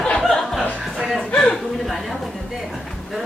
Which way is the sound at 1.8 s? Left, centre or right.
Centre.